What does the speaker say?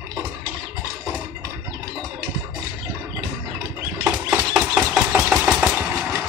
(no speech)